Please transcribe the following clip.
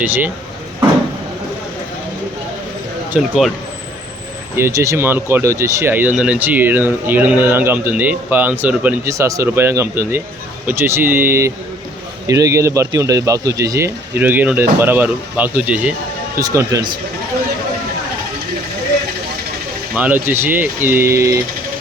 వచ్చేసి చూడండి క్వాలిటీ. ఇది వచ్చేసి మాల్ క్వాలిటీ వచ్చేసి 500 నుంచి 700 దాకా అమ్ముతుంది. 500 రూపాయల నుంచి 700 రూపాయల దాకా అమ్ముతుంది. వచ్చేసి 20 కేజీలు భర్తీ ఉంటుంది. బాక్స్ వచ్చేసి 20 కేజీలు ఉంటుంది బరాబరు బాక్స్ వచ్చేసి. చూసుకోండి ఫ్రెండ్స్. మాల్ వచ్చేసి ఇది.